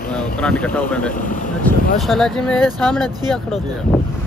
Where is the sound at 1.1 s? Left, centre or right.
Left.